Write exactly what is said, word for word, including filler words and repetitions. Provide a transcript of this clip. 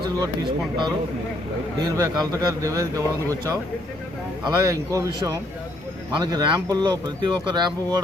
కూడా తీసుకుంటున్నారు. దీనిపై కలెక్టర్ గారి నివేదిక ఇవ్వడానికి వచ్చాం. అలాగే ఇంకో విషయం, మనకి ర్యాంపుల్లో ప్రతి ఒక్క ర్యాంపు కూడా.